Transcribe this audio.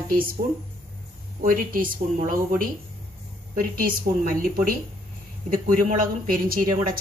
Teaspoon, 1 teaspoon മുളക് പൊടി, 1 teaspoon മല്ലിപ്പൊടി. ഇത് കുരുമുളകും പെരുംജീരകവും കൂടെ.